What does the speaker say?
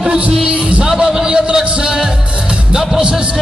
Kluci, zábavní atrakce na Prosevské.